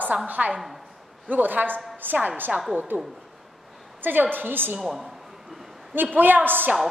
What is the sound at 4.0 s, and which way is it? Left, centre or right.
Speech, right.